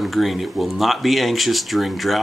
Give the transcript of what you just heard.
Green. It will not be anxious during drought.